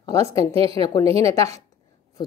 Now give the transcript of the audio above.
خلاص، كانت إحنا كنا هنا تحت. في.